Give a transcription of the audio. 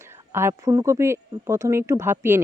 আর ফুলকপি প্রথমে একটু ভাপিয়ে।